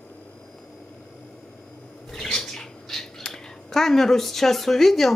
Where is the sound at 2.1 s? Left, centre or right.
Centre.